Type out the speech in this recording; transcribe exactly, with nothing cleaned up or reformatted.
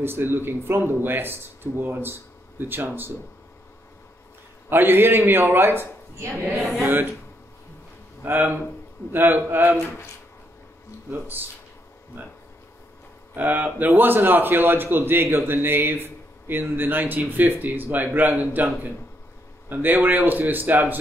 Obviously looking from the west towards the chancel. Are you hearing me all right? Yeah. Good. Um, now, um, oops. Uh, there was an archaeological dig of the nave in the nineteen fifties by Brown and Duncan, and they were able to establish